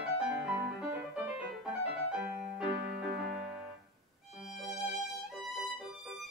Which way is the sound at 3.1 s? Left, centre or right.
Right.